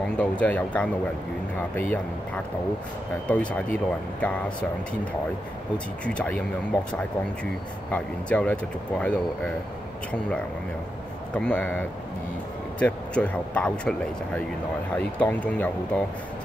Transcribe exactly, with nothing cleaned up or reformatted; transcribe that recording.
講到即係有間老人院嚇，俾人拍到誒堆晒啲老人家上天台，好似豬仔咁樣剝晒光豬嚇，然之後咧就逐個喺度誒沖涼咁樣。咁誒、而即係最後爆出嚟就係原來喺當中有好多。